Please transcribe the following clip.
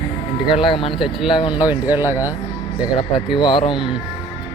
ఇంటికాడలాగా మన చర్చిలాగా ఉండవు ఇంటికాడలాగా. ఇక్కడ ప్రతి వారం.